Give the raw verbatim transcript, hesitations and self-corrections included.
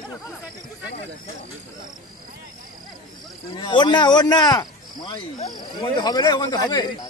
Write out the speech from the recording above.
ওর না, ওর না, ওখান হবে রে, ওখান হবে।